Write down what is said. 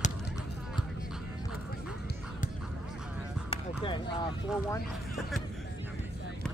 Okay, 4-1.